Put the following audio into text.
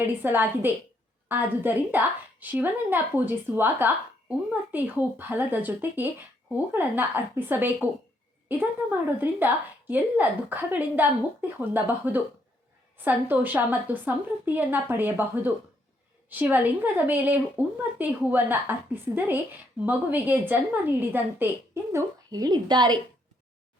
ಪರಿಗಣಿಸಲಾಗಿದೆ. ಆದುದರಿಂದ ಶಿವನನ್ನ ಪೂಜಿಸುವಾಗ ಉಮ್ಮತ್ತಿ ಹೂ ಫಲದ ಜೊತೆಗೆ ಹೂಗಳನ್ನು ಅರ್ಪಿಸಬೇಕು. ಇದನ್ನು ಮಾಡೋದ್ರಿಂದ ಎಲ್ಲ ದುಃಖಗಳಿಂದ ಮುಕ್ತಿ ಹೊಂದಬಹುದು, ಸಂತೋಷ ಮತ್ತು ಸಮೃದ್ಧಿಯನ್ನು ಪಡೆಯಬಹುದು. ಶಿವಲಿಂಗದ ಮೇಲೆ ಉಮ್ಮತ್ತಿ ಹೂವನ್ನು ಅರ್ಪಿಸಿದರೆ ಮಗುವಿಗೆ ಜನ್ಮ ನೀಡಿದಂತೆ ಎಂದು ಹೇಳಿದ್ದಾರೆ.